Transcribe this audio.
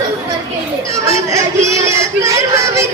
संस्कार केले. सोबत असलेल्या सर्व.